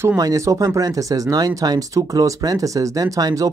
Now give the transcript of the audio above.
2 minus open parenthesis 9 times 2 close parenthesis, then times open